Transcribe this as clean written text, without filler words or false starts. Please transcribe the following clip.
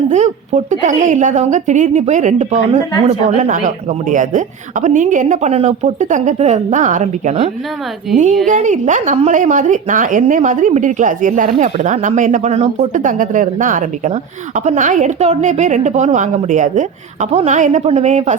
வந்து பொட்டு தங்கம் இல்லாதவங்க திடீர்னு போய் 2 பவுன் 3 பவுன்ல நகை வாங்க முடியாது. அப்போ நீங்கள் என்ன பண்ணணும்? பொட்டு தங்கத்துல இருந்து தான் ஆரம்பிக்கணும். நீங்கன்னு இல்லை, நம்மளே மாதிரி, நான் என்னே மாதிரி மிடில் கிளாஸ் எல்லாருமே அப்படிதான். நம்ம என்ன பண்ணணும்? பொட்டு தங்கத்துல இருந்து தான் ஆரம்பிக்கணும். அப்போ நான் எடுத்த உடனே போய் 2 பவுன் வாங்க முடியாது. அப்போ நான் என்ன பண்ணுவேன்?